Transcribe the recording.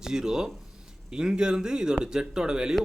0. இங்கேருந்து இதோட ஜெட்டோட வேல்யூ.